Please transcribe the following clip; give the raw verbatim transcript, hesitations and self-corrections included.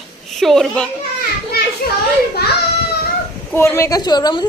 शोरबा, कोरमे का शोरबा मुझे।